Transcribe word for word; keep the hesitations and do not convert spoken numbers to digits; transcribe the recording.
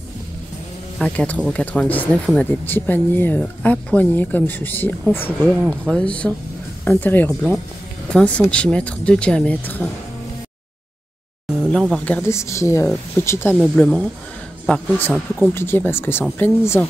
À quatre euros quatre-vingt-dix-neuf, on a des petits paniers à poignées comme ceci, en fourrure, en rose, intérieur blanc, vingt centimètres de diamètre. Euh, là, on va regarder ce qui est euh, petit ameublement. Par contre, c'est un peu compliqué parce que c'est en pleine mise en